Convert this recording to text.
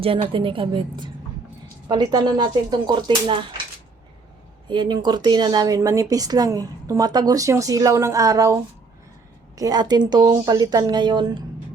Diyan natin ikabit. Palitan na natin tong kortina. Ayan yung kortina namin. Manipis lang eh. Tumatagos yung silaw ng araw. Kaya atin tong palitan ngayon.